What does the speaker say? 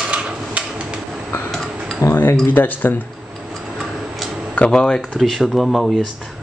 No, jak widać, ten kawałek, który się odłamał, jest